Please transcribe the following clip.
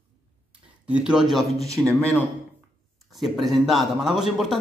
Addirittura oggi la FIGC nemmeno si è presentata, ma la cosa importante